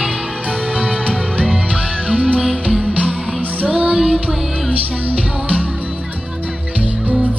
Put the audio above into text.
因为恩爱，所以会相通。不。